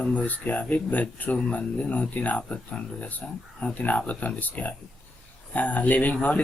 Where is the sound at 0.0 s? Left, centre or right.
Left.